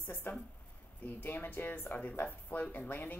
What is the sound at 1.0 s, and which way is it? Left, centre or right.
A woman's voice, left.